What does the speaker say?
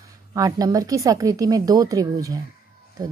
8 number, किस आकृति में दो त्रिभुज हैं? तो